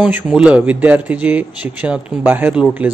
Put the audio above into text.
मुलं, विद्यार्थी जे शिक्षणातून बाहेर लोटले.